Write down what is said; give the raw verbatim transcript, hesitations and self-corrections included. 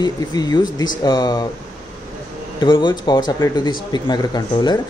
If you use this uh, twelve volts power supply to this PIC microcontroller.